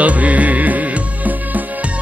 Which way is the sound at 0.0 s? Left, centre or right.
Right.